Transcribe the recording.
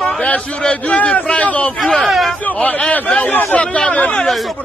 They should reduce the price of fuel or else they will shut down everywhere.